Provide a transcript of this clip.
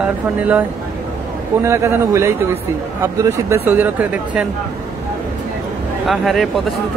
আরফান নিলয়, কোন এলাকা যেন ভুলেই তো গেছি। আব্দুর রশিদ ভাই সৌদি আরব থেকে দেখছেন। আহারে, পদ্মা সেতু।